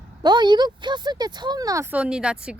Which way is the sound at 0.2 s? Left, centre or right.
Centre.